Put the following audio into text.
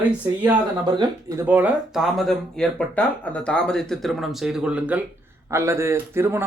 செய்யாத நபர்கள் இதுபோல தாமதம் ஏற்பட்டால் அந்த தாமதித்து திருமணம் செய்து கொள்ளுங்கள். அல்லது திருமணம்.